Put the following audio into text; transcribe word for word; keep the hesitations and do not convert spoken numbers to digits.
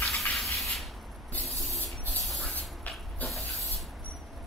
(no speech)